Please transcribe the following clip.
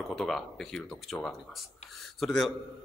ことができる特徴があります。それで、